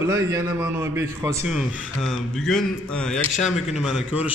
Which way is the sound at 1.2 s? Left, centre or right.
Centre.